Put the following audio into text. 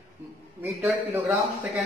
Metre, kilogram, second.